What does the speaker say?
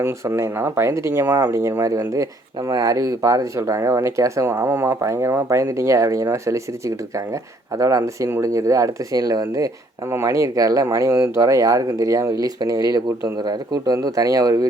சொன்னேன், நான் பயந்துட்டீங்கம்மா அப்படிங்கிற மாதிரி வந்து நம்ம அறிவு பாரதி சொல்கிறாங்க. உடனே கேசவன் ஆமாம்மா பயங்கரமாக பயந்துட்டீங்க அப்படிங்கிற மாதிரி சொல்லி சிரிச்சுக்கிட்டு இருக்காங்க. அதோட அந்த சீன் முடிஞ்சிடுது. அடுத்த சீனில் வந்து நம்ம மணி இருக்கார்ல, மணி வந்து துரை யாருக்கும் தெரியாமல் ரிலீஸ் பண்ணி வெளியில் கூப்பிட்டு வந்துடுறாரு. கூப்பிட்டு வந்து தனியாக ஒரு வீடு.